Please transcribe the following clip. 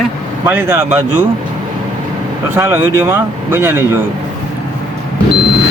પાલીતાણા બાજુ. તો ચાલો, વિડીયોમાં બન્યા નહીં જોયું.